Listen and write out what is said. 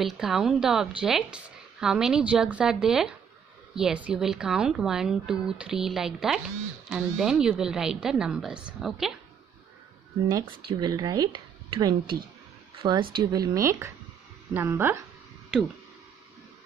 Will count the objects. How many jugs are there? Yes, you will count 1, 2, 3 like that, and then you will write the numbers. Okay. Next you will write 20. First you will make number 2.